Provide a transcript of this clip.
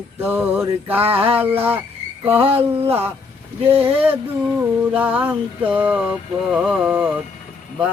তোর কালা কল্লা রে দুরান্ত পথ।